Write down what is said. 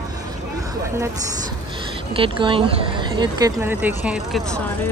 Let's get going. इर्द गिर्द मैंने देखे हैं, इर्द गिर्द सारे।